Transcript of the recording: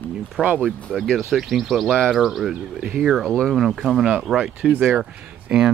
You probably get a 16-foot ladder here, aluminum coming up right to there. And